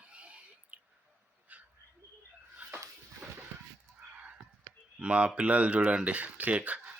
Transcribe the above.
మా పిల్లలు చూడండి కేక్.